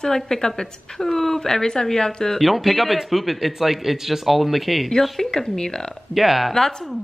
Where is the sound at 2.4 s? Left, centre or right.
Centre.